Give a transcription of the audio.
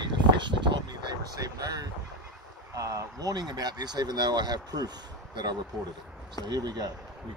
Officially told me they received no warning about this, even though I have proof that I reported it. So here we go. We